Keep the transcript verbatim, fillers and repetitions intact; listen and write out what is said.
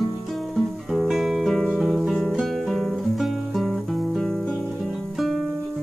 (no speech)